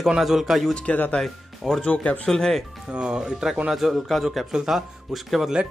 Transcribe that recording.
कोनाजोल का यूज किया जाता है। और जो कैप्सूल है इट्राकोनाजोल का जो कैप्सूल था उसके बदले